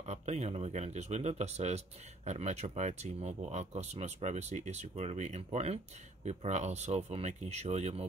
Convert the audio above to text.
Update, you're gonna be getting this window that says at Metro by T-Mobile, our customers' privacy is incredibly important. We pride ourselves on making sure your mobile